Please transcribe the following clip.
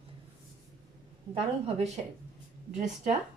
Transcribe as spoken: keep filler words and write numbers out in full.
দারুণ হবে সে ড্রেসটা।